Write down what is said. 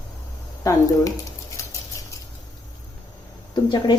तांदूळ. तुमच्याकडे.